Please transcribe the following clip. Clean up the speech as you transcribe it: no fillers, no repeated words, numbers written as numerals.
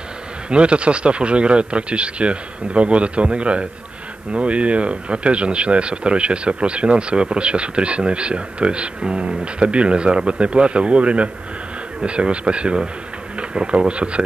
Ну, этот состав уже играет практически 2 года-то он играет. Ну и опять же, начиная со второй части вопроса, финансовый вопрос сейчас утрясены все. То есть стабильная заработная плата вовремя. Я говорю спасибо руководству.